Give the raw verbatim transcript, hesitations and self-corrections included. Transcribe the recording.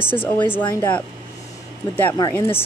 This is always lined up with that mark, and this.